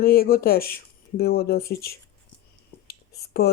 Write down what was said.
Ale jego też było dosyć sporo.